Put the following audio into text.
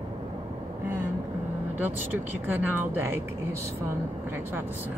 En dat stukje kanaaldijk is van Rijkswaterstaat.